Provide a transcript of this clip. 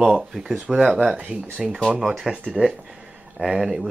Lot, because without that heatsink on, I tested it and it was.